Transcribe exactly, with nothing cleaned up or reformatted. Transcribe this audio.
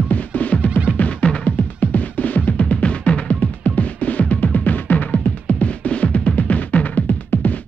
(no speech)